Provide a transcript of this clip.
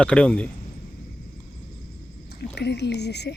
అక్కడే ఉంది. అక్కడే రిలీజ్ చేసే.